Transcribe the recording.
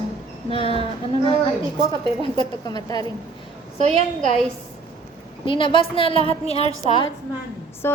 Na ano na, ate ko kape bago to kamatarin. So yan guys, linabas na lahat ni Arsa. So.